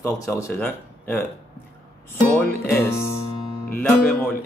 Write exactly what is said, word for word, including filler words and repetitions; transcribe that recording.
Alt çalışacak. Evet. Sol Es, La bemol.